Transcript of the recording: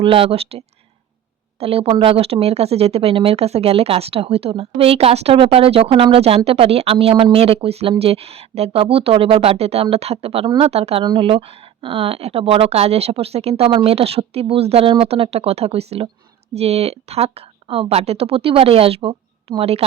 16 আগস্টে। তাহলে 15 আগস্টে মেয়ের কাছে যেতে পারি না, মেয়ের কাছে গেলে কাজটা হইতো না। তবে এই কাজটার ব্যাপারে যখন আমরা জানতে পারি, আমি আমার মেয়েরে কইছিলাম যে দেখ বাবু, তোর এবার বার্থডেতে আমরা থাকতে পারব না, তার কারণ হলো একটা বড় কাজ এসে পড়ছে। কিন্তু আমার মেয়েটা সত্যি বুঝদারের মতন একটা কথা কইছিল যে থাক, বার্থডে তো প্রতিবারই আসবো, তোমার এই।